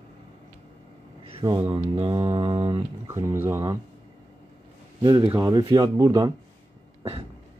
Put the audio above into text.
Şu alandan kırmızı alan. Ne dedik abi? Fiyat buradan.